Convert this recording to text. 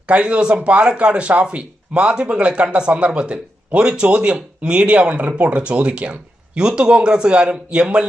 കഴിഞ്ഞ ദിവസം പാലക്കാട് ഷാഫി മാധ്യമങ്ങളെ കണ്ട സന്ദർഭത്തിൽ ഒരു ചോദ്യം media one reporter ചോദിക്കുകയാണ്. Youth കോൺഗ്രസ്സുകാരും MLA.